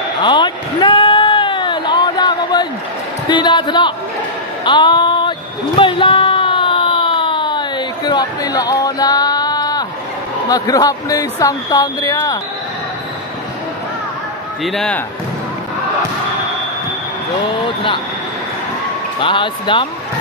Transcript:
អោចណែល្អណាស់មកវិញទីណាថ្នាក់អោចមិនឡាយគ្រាប់នេះល្អណាស់មកគ្រាប់នេះសងតង់គ្នាទីណាចូលថ្នាក់បាទហើយស្ដាំ។